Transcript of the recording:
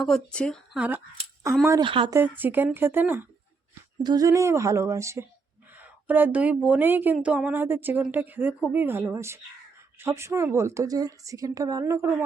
করছি। আর আমার হাতের চিকেন খেতে না দুজনেই ভালোবাসে। ওরা দুই বোনেই কিন্তু আমার হাতের চিকেনটা খেতে খুবই ভালোবাসে। সবসময় বলতো যে চিকেনটা রান্না করো।